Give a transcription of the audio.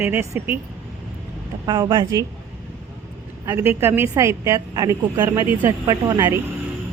Recipe तर पावभाजी अगदी कमी साहित्यात आणि कुकरमध्ये झटपट होणारी.